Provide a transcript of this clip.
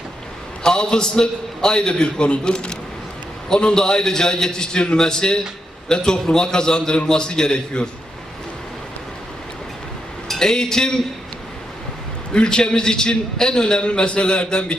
Hafızlık ayrı bir konudur. Onun da ayrıca yetiştirilmesi ve topluma kazandırılması gerekiyor. Eğitim ülkemiz için en önemli meselelerden bir